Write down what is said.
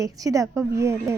দেখছি দেখো বিয়ে।